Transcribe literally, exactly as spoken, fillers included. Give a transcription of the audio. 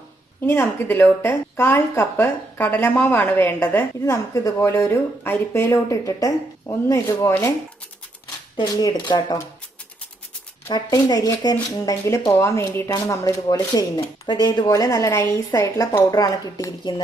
ഇനി നമുക്കിതിലോട്ട് കാൽ കപ്പ് കടലമാവാണ് വേണ്ടത്. ഇത് നമുക്ക് ഇതുപോലെ ഒരു അരിപ്പയിലോട്ട് ഇട്ടിട്ട് ഒന്ന് ഇതുപോലെ തെള്ളിയെടുക്കാം കേട്ടോ. കട്ടയും തരിയൊക്കെ ഉണ്ടെങ്കിൽ പോവാൻ വേണ്ടിയിട്ടാണ് നമ്മൾ ഇതുപോലെ ചെയ്യുന്നത്. അപ്പൊ ഇതേ ഇതുപോലെ നല്ല നൈസായിട്ടുള്ള പൗഡറാണ് കിട്ടിയിരിക്കുന്നത്.